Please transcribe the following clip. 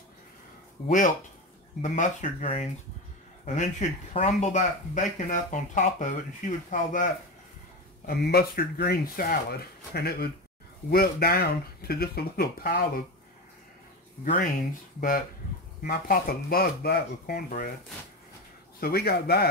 wilt the mustard greens, and then she'd crumble that bacon up on top of it, and she would call that a mustard green salad, and it would wilt down to just a little pile of greens. But my papa loved that with cornbread. So we got that.